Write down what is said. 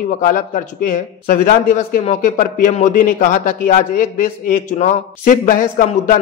की वकालत कर चुके हैं। संविधान दिवस के मौके पर पीएम मोदी ने कहा था कि आज एक देश एक चुनाव सिर्फ बहस का मुद्दा।